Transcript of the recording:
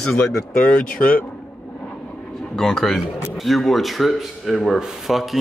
This is like the third trip. Going crazy. Few more trips and we're fucking